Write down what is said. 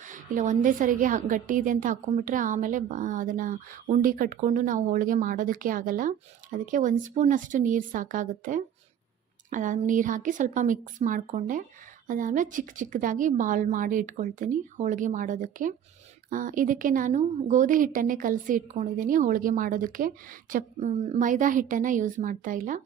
ಇಲ್ಲ ಒಂದೇ ಸರಿಗೆ ಗಟ್ಟಿ ಇದೆ ಅಂತ ಹಾಕ್ಕೊಂಬಿಟ್ರೆ ಆಮೇಲೆ ಅದನ್ನು ಉಂಡೆ ಕಟ್ಕೊಂಡು ನಾವು ಹೋಳಿಗೆ ಮಾಡೋದಕ್ಕೆ ಆಗಲ್ಲ. ಅದಕ್ಕೆ ಒಂದು ಸ್ಪೂನಷ್ಟು ನೀರು ಸಾಕಾಗುತ್ತೆ. ಅದಾದ ನೀರು ಹಾಕಿ ಸ್ವಲ್ಪ ಮಿಕ್ಸ್ ಮಾಡಿಕೊಂಡೆ. ಅದಾದಮೇಲೆ ಚಿಕ್ಕ ಚಿಕ್ಕದಾಗಿ ಬಾಲ್ ಮಾಡಿ ಇಟ್ಕೊಳ್ತೀನಿ ಹೋಳಿಗೆ ಮಾಡೋದಕ್ಕೆ. ಇದಕ್ಕೆ ನಾನು ಗೋಧಿ ಹಿಟ್ಟನ್ನೇ ಕಲಸಿ ಇಟ್ಕೊಂಡಿದ್ದೀನಿ ಹೋಳಿಗೆ ಮಾಡೋದಕ್ಕೆ. ಮೈದಾ ಹಿಟ್ಟನ್ನು ಯೂಸ್ ಮಾಡ್ತಾಯಿಲ್ಲ.